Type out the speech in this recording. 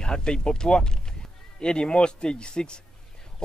Tai popiwa e li mo stage 6.